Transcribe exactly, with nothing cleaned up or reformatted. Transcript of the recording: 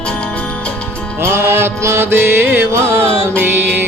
ఆత్మదేవా నీ.